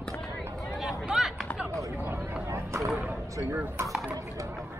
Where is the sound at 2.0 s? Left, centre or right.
Right.